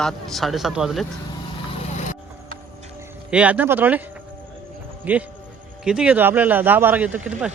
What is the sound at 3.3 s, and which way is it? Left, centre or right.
Speech, centre.